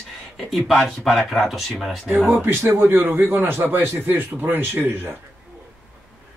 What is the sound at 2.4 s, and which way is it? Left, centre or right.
A man's voice, right.